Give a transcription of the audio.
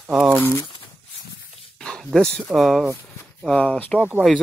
This Stockwiser